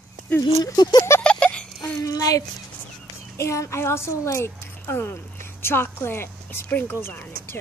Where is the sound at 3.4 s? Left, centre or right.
Left.